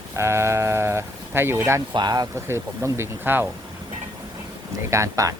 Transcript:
ถ้าอยู่ด้านขวาก็คือผมต้องดึงเข้า ในการปัด